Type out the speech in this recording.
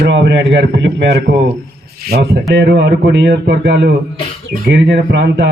చంద్రబాబు నాయుడు గారి పిలుపు మేరకు నమస్తే. అరకు నియోజకవర్గాలు గిరిజన ప్రాంత.